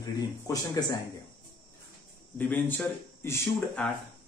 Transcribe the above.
Redeem. Question कैसे आएंगे? Debenture issued at.